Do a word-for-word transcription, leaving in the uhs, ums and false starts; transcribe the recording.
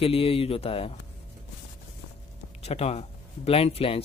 के लिए यूज होता है। छठवां, ब्लाइंड फ्लैंज।